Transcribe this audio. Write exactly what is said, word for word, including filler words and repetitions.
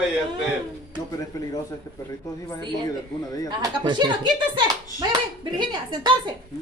No, pero es peligroso este perrito. Sí va a ser novio de alguna de ellas. Ajá, Capuchino, quítese. Vaya, ve, Virginia, sentarse.